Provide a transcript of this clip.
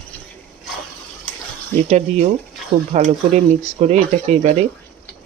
এটা দিয়েও খুব ভালো করে মিক্স করে এটাকে এবারে।